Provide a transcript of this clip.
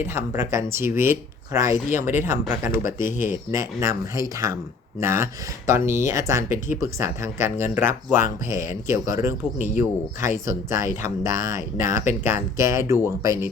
ทำประกันชีวิต ใครที่ยังไม่ได้ทำประกันอุบัติเหตุ แนะนำให้ทำนะ ตอนนี้อาจารย์เป็นที่ปรึกษาทางการเงินรับวางแผนเกี่ยวกับเรื่องพวกนี้อยู่ ใครสนใจทำได้นะ เป็นการแก้ดวงไปใน